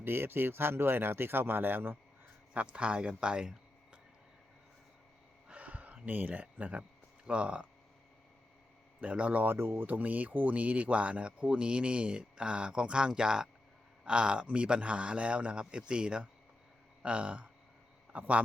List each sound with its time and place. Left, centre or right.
0.0 s speech: right
2.5 s speech: right
5.5 s a sound: right
7.3 s speech: right
9.0 s speech: right
9.5 s speech: right
9.8 s speech: right